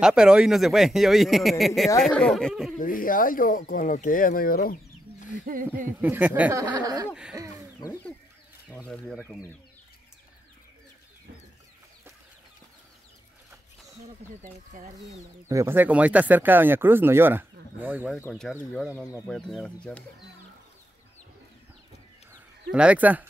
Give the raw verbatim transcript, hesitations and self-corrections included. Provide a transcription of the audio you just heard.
Ah, pero hoy no se fue, yo vi. Pero le dije algo, le dije algo con lo que ella no lloró. Vamos a ver si llora conmigo. Lo que se te va a quedar viendo ahorita. Lo que pasa es que como ahí está cerca de Doña Cruz, no llora. No, igual con Charlie llora, no, no puede tener así Charlie. Hola, Dexa.